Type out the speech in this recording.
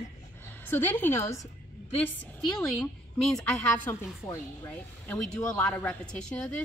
So then he knows this feeling means I have something for you, right? And we do a lot of repetition of this.